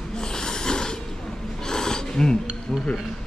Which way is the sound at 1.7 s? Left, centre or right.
Centre.